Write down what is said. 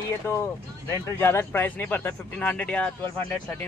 ये तो रेंटल ज़्यादा प्राइस नहीं पड़ता, 1500 या 1200, 13।